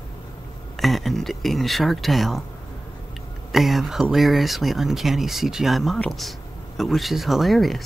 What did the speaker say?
And in Shark Tale, they have hilariously uncanny CGI models, which is hilarious.